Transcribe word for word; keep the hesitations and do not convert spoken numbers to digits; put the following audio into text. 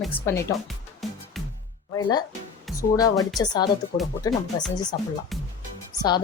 Mix பண்ணிட்டோம். ரவையில் சூடாக வடித்த சாதத்து கூட போட்டு நம்ம பிசைஞ்சு சாப்பிட்லாம். சாதம்.